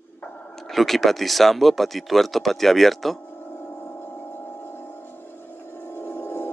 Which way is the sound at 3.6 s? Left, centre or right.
Left.